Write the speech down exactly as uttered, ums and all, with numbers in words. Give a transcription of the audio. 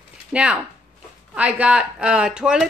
Now, I got uh, toilet